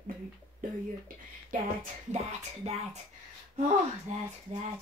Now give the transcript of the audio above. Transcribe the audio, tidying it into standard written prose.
That, oh, that.